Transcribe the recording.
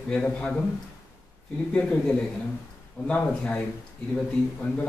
വേദഭാഗം ഫിലിപ്പിയർക്കെഴുതിയ ലേഖനം 1-ാം അധ്യായം 29.